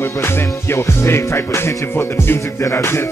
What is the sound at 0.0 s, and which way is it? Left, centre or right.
Music, left.